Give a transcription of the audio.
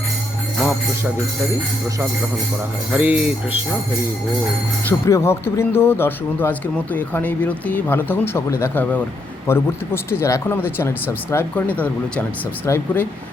মহাপ্রসাদ ইত্যাদি প্রসাদ গ্রহণ করা হয়। হরে কৃষ্ণ হরি বল। সুপ্রিয় ভক্তবৃন্দ, দর্শক বন্ধু, আজকের মতো এখানেই বিরতি। ভালো থাকুন সকলে, দেখা হবে আবার পরবর্তী পোস্টে। যারা এখন আমাদের চ্যানেলটি সাবস্ক্রাইব করেনি তাদের বলে চ্যানেলটি সাবস্ক্রাইব করে।